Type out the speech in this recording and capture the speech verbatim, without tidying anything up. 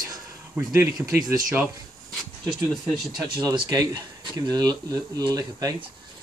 We've nearly completed this job. Just doing the finishing touches on this gate, giving it a little, little lick of paint.